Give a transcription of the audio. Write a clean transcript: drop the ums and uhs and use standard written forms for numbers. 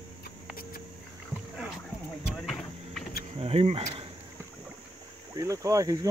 Oh, come on, buddy. Now he looked like he's going.